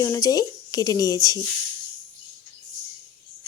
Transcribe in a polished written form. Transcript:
অনুযায়ী কেটে নিয়েছি।